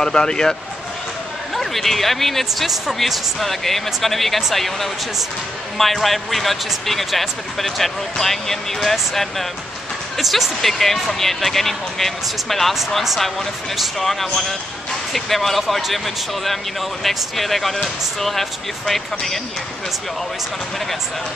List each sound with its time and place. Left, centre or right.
0.0 s speech: centre
1.5 s speech: centre
13.7 s speech: centre
17.0 s speech: centre